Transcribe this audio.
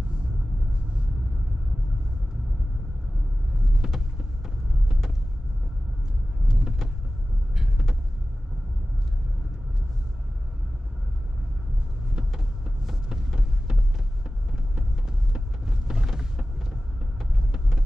(no speech)